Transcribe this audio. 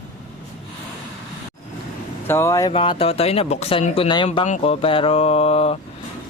So ay mga totoy, nabuksan ko na yung bangko pero